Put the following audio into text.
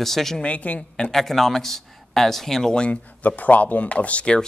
Decision making and economics as handling the problem of scarcity.